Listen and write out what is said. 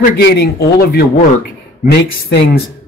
Aggregating all of your work makes things